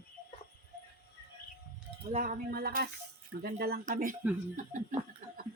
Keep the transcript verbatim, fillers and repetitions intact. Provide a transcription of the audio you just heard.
Wala kaming malakas. Maganda lang kami.